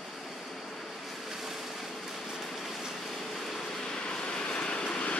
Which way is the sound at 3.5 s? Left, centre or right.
Centre.